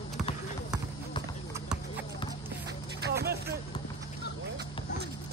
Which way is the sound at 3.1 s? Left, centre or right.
Right.